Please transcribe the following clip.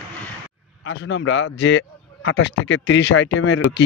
আসুন আমরা যে 28 থেকে 30 আইটেমের কি।